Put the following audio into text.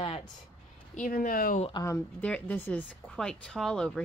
That even though this is quite tall over